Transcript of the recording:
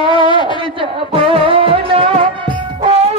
আর যাব না।